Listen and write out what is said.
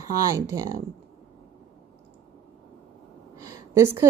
Behind him. This could